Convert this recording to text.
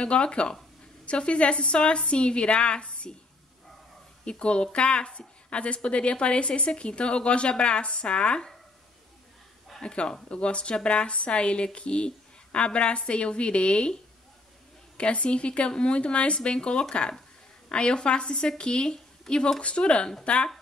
Igual aqui, ó. Se eu fizesse só assim, virasse e colocasse, às vezes poderia aparecer isso aqui. Então, eu gosto de abraçar. Aqui, ó. Eu gosto de abraçar ele aqui. Abracei, eu virei. Que assim fica muito mais bem colocado. Aí, eu faço isso aqui e vou costurando, tá?